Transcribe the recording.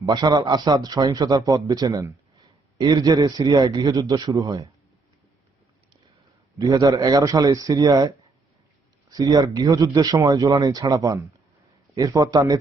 বাশার আল আসাদ সহিংসতার পথ বেছে নেন। এর জেরে সিরিয়ায় গৃহযুদ্ধ শুরু হয়। 2011 সালে সিরিয়ার গৃহযুদ্ধের সময় জোলানি ছাড়া পান। এরপর তার